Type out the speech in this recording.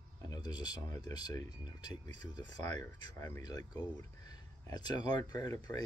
I know there's a song out there say, you know, take me through the fire, try me like gold. That's a hard prayer to pray.